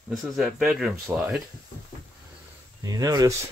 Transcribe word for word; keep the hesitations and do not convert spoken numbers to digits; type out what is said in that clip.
This is that bedroom slide. You notice